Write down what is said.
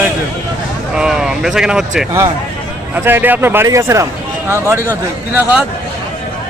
ও, বেচা কেনা হচ্ছে? হ্যাঁ। আচ্ছা, এটা আপনার বাড়ি গেছে আম? হ্যাঁ, বাড়ি কাছে কিনা গাছ।